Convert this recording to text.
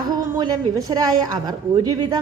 മൂലം വിവശരായ അവർ ഒരുവിധം.